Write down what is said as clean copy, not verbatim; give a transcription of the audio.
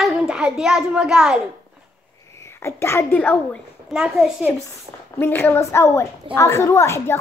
لكم تحديات ومقالب. التحدي الأول ناكل الشيبس، من يخلص أول، آخر واحد.